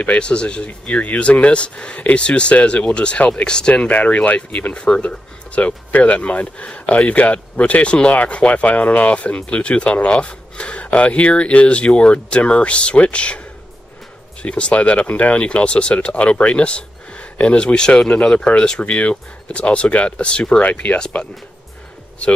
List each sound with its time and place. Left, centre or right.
0.2 s speech: left
14.4 s speech: left
21.1 s speech: left